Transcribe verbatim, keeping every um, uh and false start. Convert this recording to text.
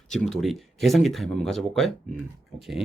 지금부터 우리 계산기 타임 한번 가져볼까요? 음, 오케이.